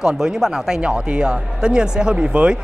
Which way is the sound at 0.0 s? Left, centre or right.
Centre.